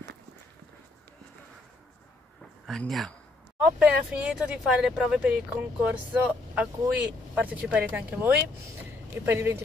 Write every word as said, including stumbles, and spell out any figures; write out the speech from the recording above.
Andiamo. Ho appena finito di fare le prove per il concorso a cui parteciperete anche voi per il.